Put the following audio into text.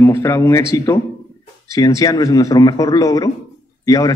Demostrado un éxito. Cienciano es nuestro mejor logro y ahora.